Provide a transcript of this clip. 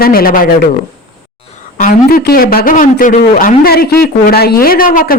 నిలబడడు. అందుకే భగవంతుడు అందరికీ కూడా ఏదో ఒక